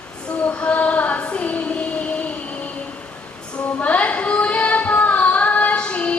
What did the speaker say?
Suhasini സുമധുരഭാഷിണി.